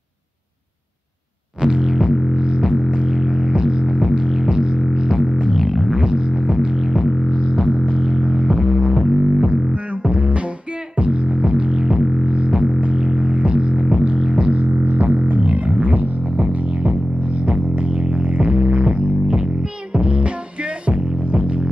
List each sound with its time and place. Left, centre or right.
1.6 s music: centre
3.1 s music: centre
6.9 s music: centre
8.8 s music: right
9.1 s music: centre
9.7 s music: right
12.0 s music: centre
12.3 s music: right
14.6 s music: right